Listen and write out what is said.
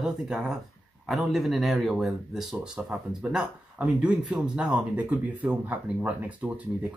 I don't think I have. I don't live in an area where this sort of stuff happens. But now, I mean, doing films now, I mean, there could be a film happening right next door to me. There